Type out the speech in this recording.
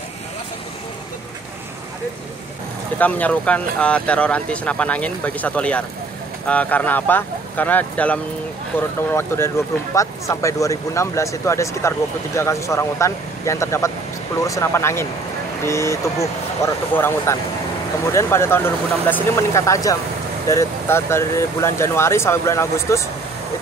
Kita menyerukan teror anti senapan angin bagi satwa liar. Karena apa? Karena dalam kurun waktu dari 2004 sampai 2016 itu ada sekitar 23 kasus orang hutan yang terdapat peluru senapan angin di tubuh orang hutan. Kemudian pada tahun 2016 ini meningkat tajam dari bulan Januari sampai bulan Agustus.